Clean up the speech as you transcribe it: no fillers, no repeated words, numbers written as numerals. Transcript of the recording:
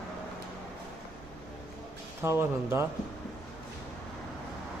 Tavanında.